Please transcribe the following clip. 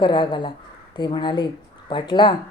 राग आला. ते म्हणाले, पाटला.